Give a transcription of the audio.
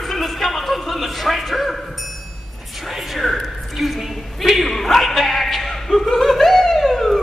And the skeletons and the treasure? The treasure! Excuse me. Be right back!